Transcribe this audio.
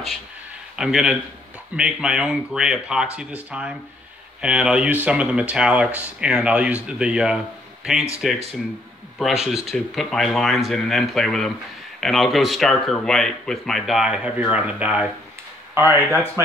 I'm gonna make my own gray epoxy this time, and I'll use some of the metallics, and I'll use the Paintstiks and brushes to put my lines in and then play with them. And I'll go starker white with my dye, heavier on the dye. All right, that's my